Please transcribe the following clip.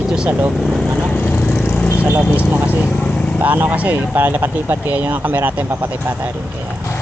Sa loob ng ano, sa loob mismo kasi paano kasi palipat-lipat, kaya yung camera natin papatay-patay rin kaya.